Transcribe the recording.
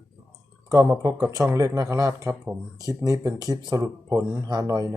ก็มาพบกับช่องเลขนาคราชครับผม คลิปนี้เป็นคลิปสรุปผลฮานอยนะ